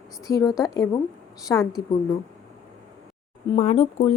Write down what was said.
স্থিরতা এবং শান্তিপূর্ণ। মানব কল্যাণ।